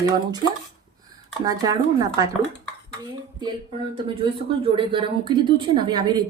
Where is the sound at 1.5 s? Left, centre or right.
Centre.